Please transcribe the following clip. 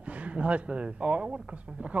Nice move. Oh, I want to cross my. I can't.